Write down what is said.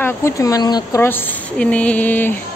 Aku cuman nge-cross ini.